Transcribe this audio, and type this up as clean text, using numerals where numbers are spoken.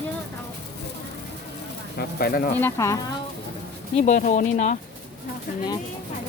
ครับ ไปแล้วเนาะ นี่นะคะ นี่เบอร์โทรนี่เนาะ นี่นะ